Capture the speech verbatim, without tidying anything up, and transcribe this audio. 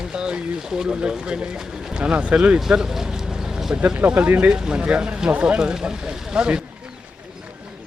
ఈ కోళ్ళు చచ్చిపోయినాయి. అన్న సెల్లు ఇద్దరు ఇద్దట్లో ఒకరు తిండి మంచిగా మస్తు వస్తుంది.